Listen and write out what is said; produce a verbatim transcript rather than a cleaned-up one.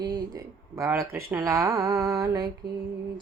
જય, બાળકૃષ્ણ લાલ કી.